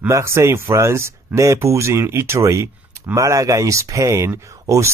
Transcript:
Marseille in France, Naples in Italy, Malaga in Spain, or